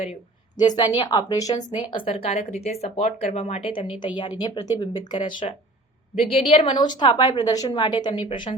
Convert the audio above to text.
કર્યું, જે સૈન્ય ઓપરેશન્સને અસરકારક રીતે સપોર્ટ કરવા માટે તેમની તૈયારીને પ્રતિબિંબિત કરે છે. બ્રિગેડિયર મનોજ થાપાએ પ્રદર્શન માટે તેમની પ્રશંસા.